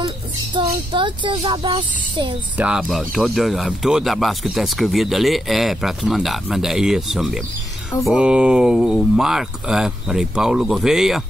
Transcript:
São todos os abraços seus. Tá bom, todo abraço que tá escrevido ali é pra tu mandar. Manda isso mesmo. O Marco, peraí, Paulo Gouveia.